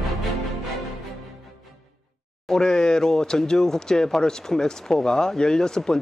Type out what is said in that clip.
올해로 전주국제발효식품 엑스포가 16번째.